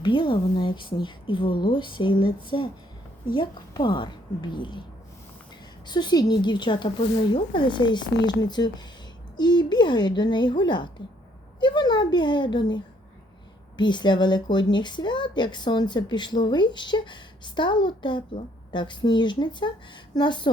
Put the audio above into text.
Біла вона, як сніг, і волосся, і лице, як пар білі. Сусідні дівчата познайомилися із сніжницею і бігають до неї гуляти. І вона бігає до них. Після великодніх свят, як сонце пішло вище, стало тепло. Так сніжниця на